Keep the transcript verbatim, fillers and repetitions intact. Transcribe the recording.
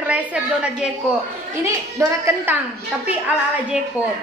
Resep donat Jeko. Ini donat kentang, tapi ala-ala Jeko.